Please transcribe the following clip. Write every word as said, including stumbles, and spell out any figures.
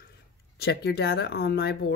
Check your data on my board.